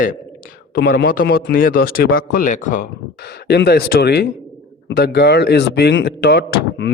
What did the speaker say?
তোমার মতামত নিয়ে 10টি বাক্য লেখ। In the story, the girl is being taught.